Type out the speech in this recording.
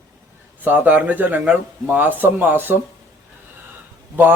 സാധാരണ ജനങ്ങൾ മാസം മാസം.